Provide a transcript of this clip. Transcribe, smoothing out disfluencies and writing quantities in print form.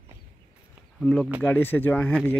हम लोग गाड़ी से जो आए हैं, ये।